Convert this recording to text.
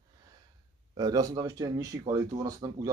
Dal jsem tam ještě nižší kvalitu, ona se tam udělala.